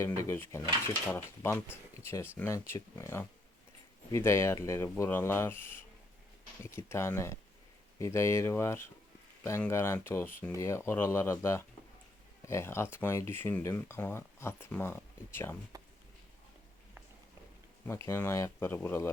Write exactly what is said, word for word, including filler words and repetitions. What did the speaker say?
Üzerinde gözükenler çift taraflı bant içerisinden çıkmıyor. Vida yerleri buralar. İki tane vida yeri var. Ben garanti olsun diye oralara da eh, atmayı düşündüm ama atmayacağım. Makinenin ayakları buralar.